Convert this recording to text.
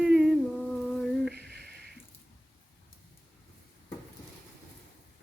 Var.